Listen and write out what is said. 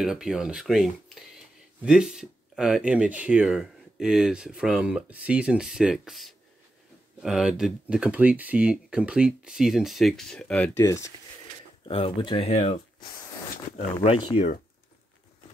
It up here on the screen. This image here is from season 6, the complete season 6 disc, which I have right here.